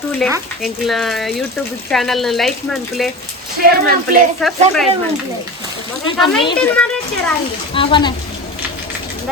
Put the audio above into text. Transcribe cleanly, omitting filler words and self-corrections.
ತೂಲೆ, ಎಂಕ್ಲ YouTube channel like ಮನ್ಪುಲೆ, share ಮನ್ಪುಲೆ, subscribe ಮನ್ಪುಲೆ. Comment. ಹಾ, ಬನ್ನ.